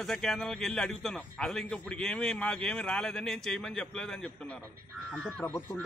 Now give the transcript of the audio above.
కేంద్రాలకు వెళ్ళి అడుగుతున్నాం. అసలు ఇంకా ఇప్పుడు ఏమి మాకేమి రాలేదని, ఏం చేయమని చెప్పలేదని చెప్తున్నారు. అంటే ప్రభుత్వం.